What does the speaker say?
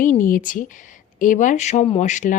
নিয়েছি। এবার সব মশলা।